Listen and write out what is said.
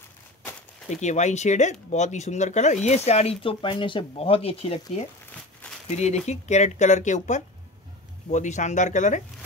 देखिए wine shade है, बहुत ही सुंदर कलर। ये साड़ी तो पहनने से बहुत ही अच्छी लगती है। फिर ये देखिए कैरेट कलर के ऊपर बहुत ही शानदार कलर है।